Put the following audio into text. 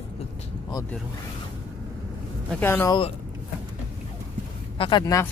Oddiyroq. Aka, anavi faqat naqd.